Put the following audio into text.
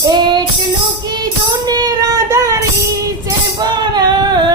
એટલું કીધું ને રાધા રીસે ભરાણા.